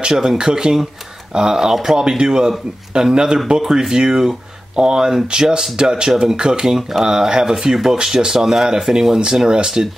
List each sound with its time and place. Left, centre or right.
0.1 s speech: centre
0.4 s speech: right